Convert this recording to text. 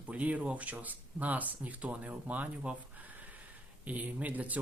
Маніпулював, що нас ніхто не обманював. І ми для цього.